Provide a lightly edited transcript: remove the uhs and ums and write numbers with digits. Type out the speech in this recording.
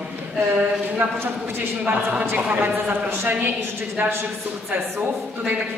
Na początku chcieliśmy bardzo podziękować za zaproszenie i życzyć dalszych sukcesów. Tutaj taki